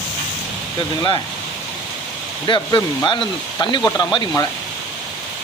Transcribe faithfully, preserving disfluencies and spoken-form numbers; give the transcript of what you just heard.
தெரியுதுங்களா? அப்படியே அப்படியே மேலே தண்ணி கொட்டுற மாதிரி மழை.